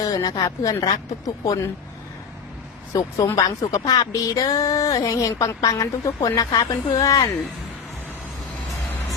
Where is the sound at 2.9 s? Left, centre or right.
Left.